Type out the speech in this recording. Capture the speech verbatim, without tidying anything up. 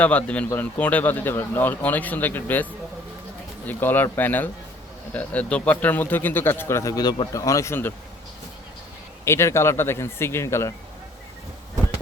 বাদ দেবেন বলেন, কোনোটাই বাদ দিতে পারবেন না। অ- অনেক সুন্দর একটা ড্রেস। এই যে গলার প্যানেল, এটা এ, দোপাট্টার মধ্যেও কিন্তু কাজ করা থাকবে। দোপাট্টা অনেক সুন্দর। এটার কালারটা দেখেন, sea green colour.